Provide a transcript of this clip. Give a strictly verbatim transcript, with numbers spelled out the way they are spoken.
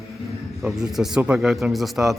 To wrzucę słupek, a jutro mi została.